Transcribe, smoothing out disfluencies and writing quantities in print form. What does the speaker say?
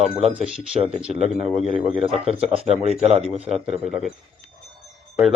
मुलांचं शिक्षण, त्यांचे लग्न वगैरे वगैरेचा खर्च असल्यामुळे त्याला दिवस रात्र बैलागत.